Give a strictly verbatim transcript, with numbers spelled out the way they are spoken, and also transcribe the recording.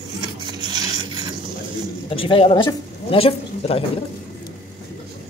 تنشيفيه يلا ناشف ناشف، اطلع يا إيدك.